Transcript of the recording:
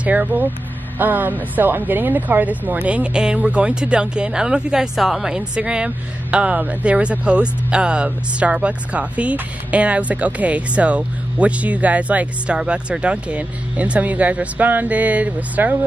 Terrible. So I'm getting in the car this morning and we're going to Dunkin'. I don't know if you guys saw on my Instagram, there was a post of Starbucks coffee and I was like, okay, so which do you guys like, Starbucks or Dunkin'? And some of you guys responded with Starbucks.